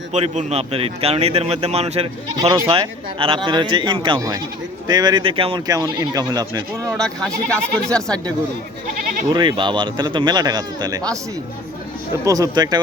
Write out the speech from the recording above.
পরিপূর্ণ আপনার ঈদ, কারণ ঈদের মধ্যে মানুষের খরচ হয় আর আপনার হচ্ছে ইনকাম হয়। তো এবার ঈদে কেমন কেমন ইনকাম হলো আপনার? 15টা খাসি কাজ করছে আর 4টে গরু। ওরে বাবার, তাহলে তো মেলা টাকা তো তাহলে। পাঁচই। তো প্রচুর তো একটা।